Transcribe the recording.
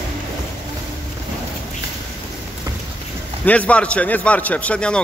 Nie zwarcie, nie zwarcie, przednia noga.